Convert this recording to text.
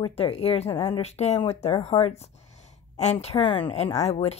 With their ears and understand with their hearts and turn, and I would